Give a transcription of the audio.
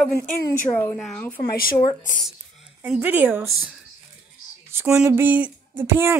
An intro now for my shorts and videos. It's going to be the piano.